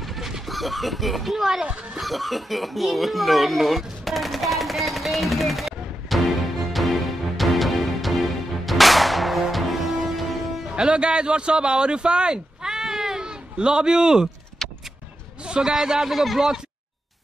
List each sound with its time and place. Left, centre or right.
0.0 s chicken: centre
0.5 s speech: centre
1.6 s speech: right
2.0 s a sound: centre
9.4 s music: centre
10.7 s speech: right
14.6 s vehicle: centre
15.4 s a sound: right
15.7 s speech: centre